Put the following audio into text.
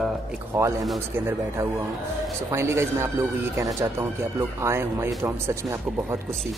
एक हॉल है, मैं उसके अंदर बैठा हुआ हूँ। So finally guys, मैं आप लोगों को ये कहना चाहता हूँ कि आप लोग आएँ हुमायूं टॉम्ब, सच में आपको बहुत कुछ सीख।